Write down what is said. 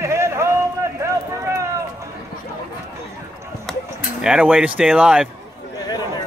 Head home, let's help her out. That a way to stay alive.